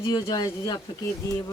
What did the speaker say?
জয় যদি আপনাকে দিয়ে।